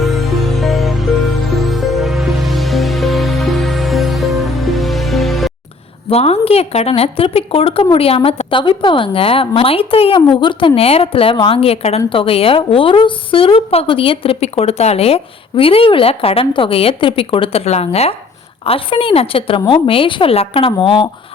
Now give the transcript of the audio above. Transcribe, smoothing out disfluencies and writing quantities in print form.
வாங்கிய கடனை திருப்பி கொடுக்க முடியாம தவிப்பவங்க மைத்ரேய முகூர்த்த நேரத்துல வாங்கிய கடன் தொகையை ஒரு சிறு பகுதியை திருப்பி கொடுத்தாலே விரைவில் கடன் தொகையை திருப்பி கொடுத்துடலாங்க. அஸ்வினி நட்சத்திரமோ மேஷ லக்கணமோ.